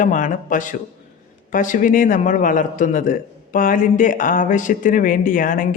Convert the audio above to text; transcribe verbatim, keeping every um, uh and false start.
മാണ് പശു. പശുവിനെ നമ്മൾ വളർത്തുന്നത് പാലിന്റെ ആവശ്യത്തിന് വേണ്ടിയാണെങ്കിൽ.